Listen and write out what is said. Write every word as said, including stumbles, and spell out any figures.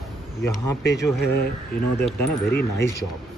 यहाँ पे जो है, you know, they have done a very nice job.